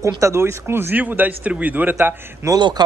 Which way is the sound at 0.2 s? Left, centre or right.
Right.